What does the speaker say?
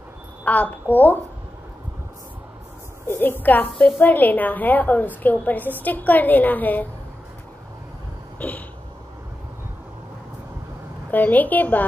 आपको एक craft paper लेना है और उसके ऊपर इसे स्टिक कर देना है। करने के बाद।